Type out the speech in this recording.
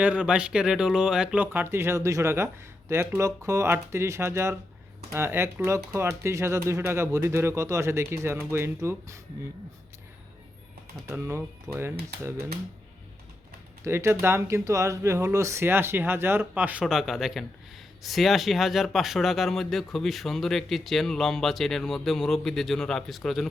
22 carat rate হলো 1,38,200 টাকা। তো 1,38,200 টাকা ভরি ধরে কত আসে দেখি, 96 ইন্টু 58.7। তো এটার দাম কিন্তু আসবে হলো 86,500 টাকা। দেখেন, 86,500 টাকার মধ্যে খুবই সুন্দর একটি চেন, লম্বা চেনের মধ্যে মুরব্বীদের জন্য রাফ ইউজ করার জন্য।